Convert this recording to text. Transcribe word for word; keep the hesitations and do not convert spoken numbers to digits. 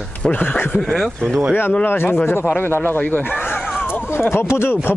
올라갈 거예요. 왜요? 왜 안 올라가시는 거죠? 마스크도 바람에 날라가 이거. 버프도,